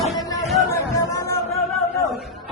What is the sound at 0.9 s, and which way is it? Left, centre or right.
Chatter, centre.